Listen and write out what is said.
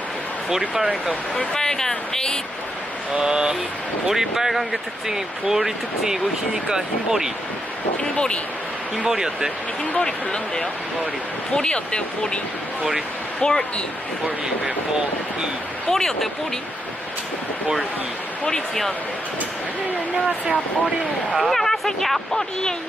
볼이 빨라니까. 볼빨간 에잇. 볼이 빨간 게 특징이, 볼이 특징이고 희니까 흰보리. 흰보리. 흰보리 어때? 흰보리 별론데요? 흰보리. 보리 어때요? 보리. 보리. 볼이. 볼이. 그래, 보이. 보리 어때요? 보리. 볼이. 보리 귀여운데. 안녕하세요, 보리예요. 안녕하세요, 보리예요.